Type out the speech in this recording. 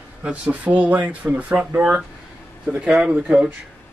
That's the full length from the front door to the cab of the coach.